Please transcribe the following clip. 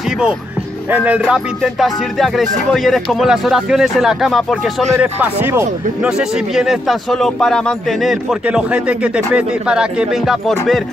En el rap intentas ir de agresivo y eres como las oraciones en la cama porque solo eres pasivo. No sé si vienes tan solo para mantener, porque el ojete que te pete para que venga por ver.